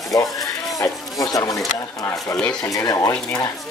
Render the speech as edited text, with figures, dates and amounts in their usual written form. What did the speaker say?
Aquí estamos armonizados con la naturaleza el día de hoy, mira.